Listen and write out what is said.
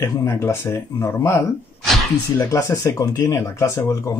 Es una clase normal, y si la clase se contiene, la clase o el conjunto.